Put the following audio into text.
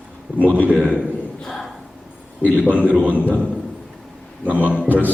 ಮೊದಲಿಗೆ ಇಲ್ಲಿ ಬಂದಿರುವಂಥ ನಮ್ಮ ಪ್ರೆಸ್.